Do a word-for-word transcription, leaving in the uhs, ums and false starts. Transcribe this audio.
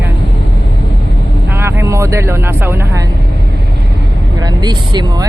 Yan. Ang aking model, oh, nasa unahan. Grandissimo, eh.